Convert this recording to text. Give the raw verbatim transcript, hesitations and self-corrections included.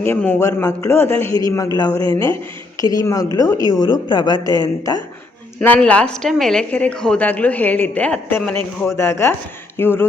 ಮೂವರು ಮಕ್ಕಳು, ಅದರಲ್ಲಿ ಹಿರಿ ಮಗಳು ಅವರೇನೆ, ಕಿರಿ ಮಗಳು ಇವರು ಪ್ರಭತೆ ಅಂತ. ನಾನು ಲಾಸ್ಟ್ ಟೈಮ್ ಎಲೆಕೆರೆಗೆ ಹೋದಾಗಲೂ ಹೇಳಿದ್ದೆ, ಅತ್ತೆ ಮನೆಗೆ ಹೋದಾಗ ಇವರು.